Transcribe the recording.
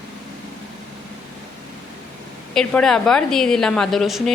এরপরে আবার দিয়ে দিলাম আদা রসুনের।